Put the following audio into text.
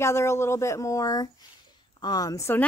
Together a little bit more. So